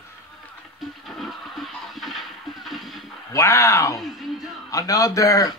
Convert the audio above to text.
Wow. Another.